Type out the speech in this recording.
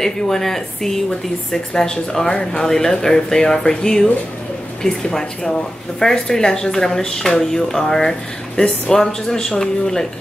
If you want to see what these 6 lashes are and how they look, or if they are for you, please keep watching. So the first 3 lashes that I'm going to show you are this. Well, I'm just going to show you like